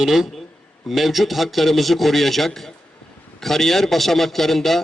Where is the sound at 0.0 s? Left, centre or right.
Centre.